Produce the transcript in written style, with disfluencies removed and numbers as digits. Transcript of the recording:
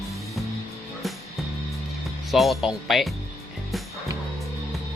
โซ่ตรงเป๊ะ